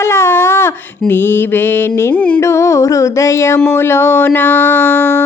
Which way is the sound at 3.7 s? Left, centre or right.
Left.